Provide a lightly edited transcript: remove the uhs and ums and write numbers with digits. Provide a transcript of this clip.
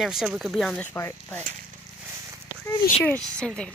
Never said we could be on this part, but pretty sure it's the same thing.